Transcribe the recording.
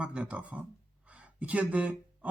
Magnetofon. I kiedy